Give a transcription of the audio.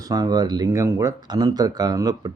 స్వామివారి లింగం కూడా అనంతర కాలంలో.